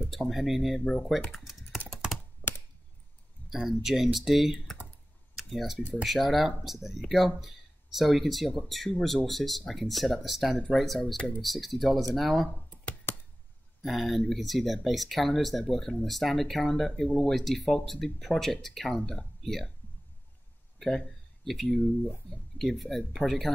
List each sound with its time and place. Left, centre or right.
0.1 s speech: centre
1.3 s typing: centre
2.4 s a sound: left
3.4 s speech: centre
13.1 s a sound: left
13.8 s speech: centre
21.5 s speech: centre